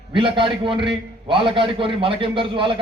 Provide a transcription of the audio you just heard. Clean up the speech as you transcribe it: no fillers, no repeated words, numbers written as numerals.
వీళ్ళ కాడికి ఓనరి, వాళ్ళ కాడికి ఓనరి, మనకేం ఖర్చు వాళ్ళ.